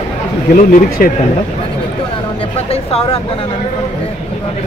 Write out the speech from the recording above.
ಗೆಲುವು ನಿರೀಕ್ಷೆ ಇತ್ತ ಮೇಡಮ್? ನನಗಿತ್ತು. ನಾನು ಒಂದು 75,000 ಅಂತ ನಾನು ಅಂದ್ಕೊಂಡಿದ್ದೆ. ಇವಾಗ.